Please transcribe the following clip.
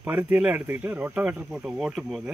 பருத்தியெல்லாம் எடுத்துக்கிட்டு ரொட்டவேட்டர் போட்டு ஓட்டும் போது.